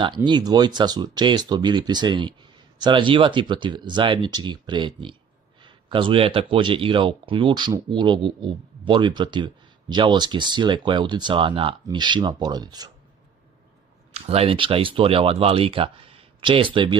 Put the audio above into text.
Njih dvojica su često bili prisiljeni sarađivati protiv zajedničkih pretnji. Kazuya je takođe igrao ključnu ulogu u borbi protiv đavolske sile koja je uticala na Mishima porodicu. Zajednička istorija ova dva lika često je bila